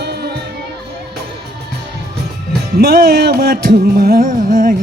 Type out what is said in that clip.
মায়া মাথো মায়া।